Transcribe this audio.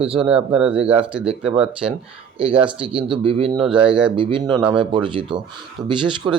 পিছনে আপনারা যে গাছটি দেখতে পাচ্ছেন, এই গাছটি কিন্তু বিভিন্ন জায়গায় বিভিন্ন নামে পরিচিত। তো বিশেষ করে।